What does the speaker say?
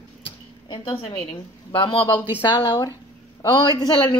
Entonces, miren, vamos a bautizarla ahora. Vamos a bautizarla.